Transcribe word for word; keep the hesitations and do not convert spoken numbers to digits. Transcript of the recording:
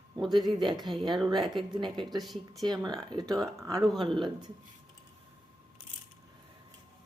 ওদেরই দেখাই, আর ওরা এক একদিন এক একটা শিখছে, আমার এটা আরও ভালো লাগছে।